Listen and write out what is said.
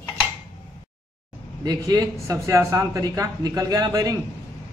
देखिए सबसे आसान तरीका निकल गया ना बैरिंग।